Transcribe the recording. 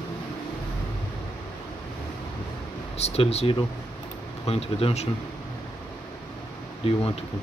Still 0 point redemption. Do you want to